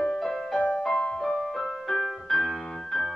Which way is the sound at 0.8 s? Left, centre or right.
Centre.